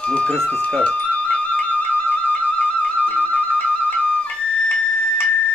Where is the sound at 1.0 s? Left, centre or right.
Left.